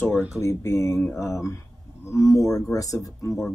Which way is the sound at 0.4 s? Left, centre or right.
Left.